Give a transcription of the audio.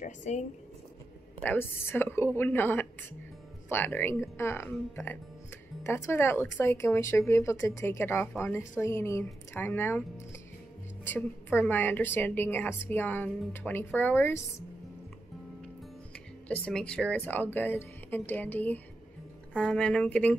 Dressing. That was so not flattering, but that's what that looks like, and we should be able to take it off honestly any time now. For my understanding, it has to be on 24 hours just to make sure it's all good and dandy. And I'm getting